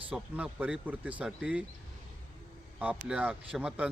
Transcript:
स्वप्न परिपूर्तीसाठी आपल्या क्षमता.